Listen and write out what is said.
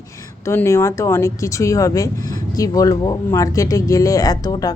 তো নেওয়া তো অনেক কিছুই হবে, কি বলবো, মার্কেটে গেলে এত টাকা।